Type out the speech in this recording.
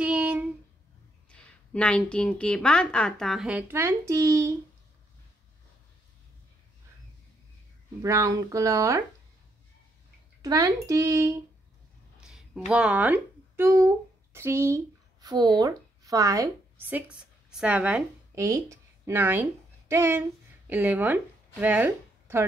19 के बाद आता है 20। Brown colour 20। 1 2 3 4 5 6 7 8 9 10 11 12।